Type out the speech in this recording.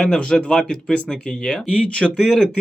У мене вже два підписники є. І 4